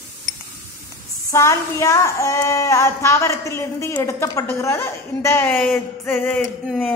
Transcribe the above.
Salvia தாவரத்திலிருந்து எடுக்கப்படுகிறது. இந்த.